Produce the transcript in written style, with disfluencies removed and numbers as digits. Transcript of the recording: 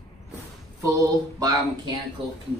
Full biomechanical.